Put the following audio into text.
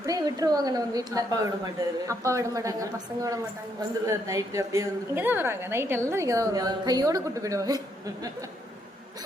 அப்படியே விட்டுருவாங்க நம்ம வீட்டில். அப்பா விட மாட்டாரு. அப்பா விட மாட்டாங்க, பசங்க விட மாட்டாங்க. வந்துடுவார் நைட்டு அப்படியே வந்து. இங்கே தான் வராங்க. நைட் எல்லாம் இங்கே தான் வருவாங்க. கையோடு கூட்டு போயிடுவாங்க.